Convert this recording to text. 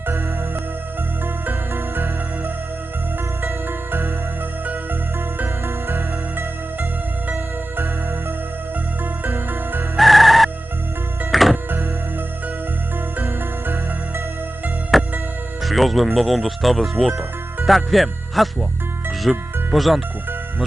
Przywiozłem nową dostawę złota. Tak, wiem. Hasło. Grzyb. W porządku.